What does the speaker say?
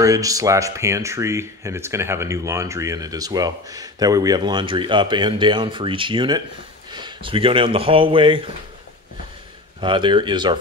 Slash pantry, and it's going to have a new laundry in it as well. That way we have laundry up and down for each unit. So we go down the hallway. There is our